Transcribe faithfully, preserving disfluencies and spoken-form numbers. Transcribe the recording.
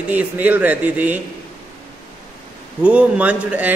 थी, स्नेल रहती थी। Who munched.